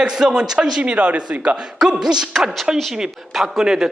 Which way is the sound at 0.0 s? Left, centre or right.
Centre.